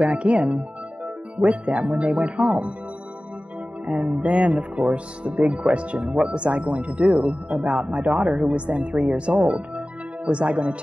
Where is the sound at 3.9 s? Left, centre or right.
Right.